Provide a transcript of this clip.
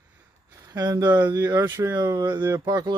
And the ushering of the apocalypse.